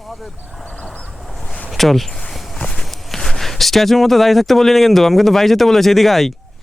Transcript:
চল, স্ট্যাচুর মতো দাঁড়িয়ে থাকতে বলিনি কিন্তু, আমি কিন্তু বাইরে যেতে বলেছি, এদিকে আয়।